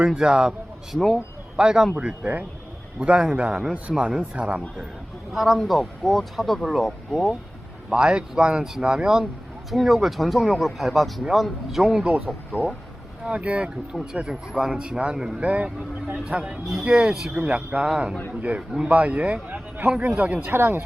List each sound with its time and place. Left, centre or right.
0.0 s speech: centre
0.9 s speech: centre
1.5 s a man's voice: centre
5.3 s speech: centre
7.9 s speech: centre
12.5 s speech: centre
14.0 s a man's voice: centre
18.9 s a man's voice: right
20.5 s speech: right